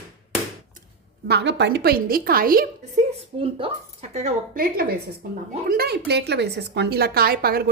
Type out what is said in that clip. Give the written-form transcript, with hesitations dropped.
బాగా పండిపోయింది కాయ. స్పూన్తో చక్కగా ఒక ప్లేట్లో వేసేసుకుందాము. ఈ ప్లేట్లో వేసేసుకోండి. ఇలా కాయ పగల.